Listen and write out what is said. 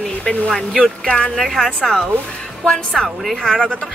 นี้เป็นวันหยุดกันนะคะ วันเสาร์นะคะ เราก็ต้อง